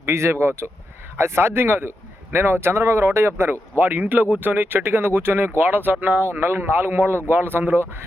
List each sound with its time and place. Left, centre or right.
0.0 s speech: right